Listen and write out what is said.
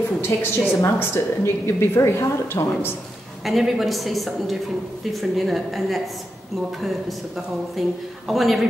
Textures amongst it, and you'd be very hard at times. And everybody sees something different in it, and that's my purpose of the whole thing. I want everybody.